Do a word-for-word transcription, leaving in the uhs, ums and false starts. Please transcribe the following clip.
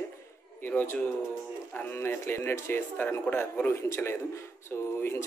ఈరోజు అన్న ఇట్లా ఎలిమినేట్ చేస్తారని కూడా ఎవరు ఊహించలేదు. సో ఊహించ.